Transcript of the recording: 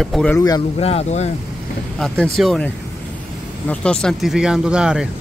Eppure lui ha lucrato, eh. Attenzione, non sto santificando Dare.